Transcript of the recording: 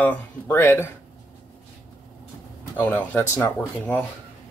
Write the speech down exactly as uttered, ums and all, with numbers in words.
Uh, bread. Oh no, that's not working well.